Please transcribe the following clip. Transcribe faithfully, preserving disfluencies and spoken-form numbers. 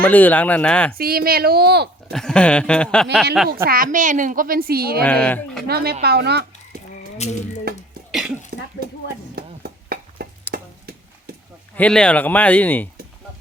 มาลื้อหลังนั่นนะ สี่แม่ลูก แม่ลูกสามแม่หนึ่งก็เป็นสี่เลย เออ เนาะแม่เปาเนาะ ลืมลืมนับไปถ้วน เฮ็ดแล้วแล้วก็มาที่นี่